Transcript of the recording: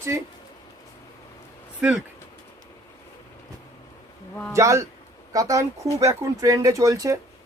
Silk জাল কাতান খুব এখন ট্রেন্ডে চলছে।